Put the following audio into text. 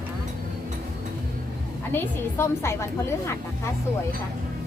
อันนี้สีส้มใส่วันพฤหัสนะคะ สวยค่ะ